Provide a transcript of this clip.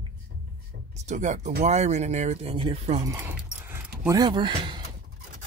Still got the wiring and everything here from whatever.